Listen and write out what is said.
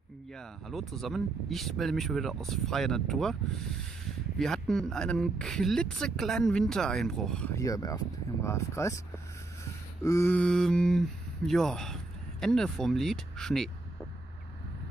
Ja, hallo zusammen. Ich melde mich mal wieder aus freier Natur. Wir hatten einen klitzekleinen Wintereinbruch hier im Erftkreis. Ja, Ende vom Lied, Schnee.